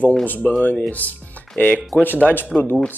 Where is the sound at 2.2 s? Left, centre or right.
Centre.